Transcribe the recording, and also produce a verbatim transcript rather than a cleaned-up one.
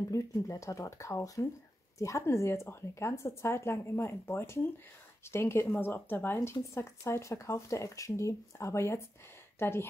Blütenblätter dort kaufen. Die hatten sie jetzt auch eine ganze Zeit lang immer in Beuteln. Ich denke immer so ab der Valentinstagszeit verkaufte Action die. Aber jetzt, da die